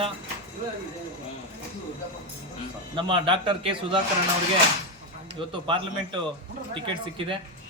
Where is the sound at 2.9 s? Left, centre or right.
Right.